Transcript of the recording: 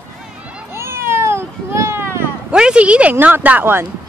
Ew, crap. What is he eating? Not that one.